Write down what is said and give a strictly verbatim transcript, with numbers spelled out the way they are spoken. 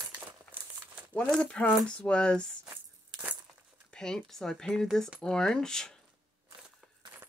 One of the prompts was paint, so I painted this orange.